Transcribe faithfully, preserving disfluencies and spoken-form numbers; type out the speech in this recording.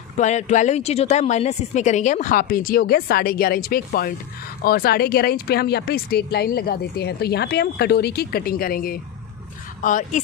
Twelve inch होता है, minus इसमें करेंगे हम हाफ इंच, ये हो गया साढ़े ग्यारह इंच पे एक पॉइंट। और साढ़े ग्यारह इंच पे हम यहाँ पे स्ट्रेट लाइन लगा देते हैं। तो यहाँ पे हम कटोरी की कटिंग करेंगे और इस।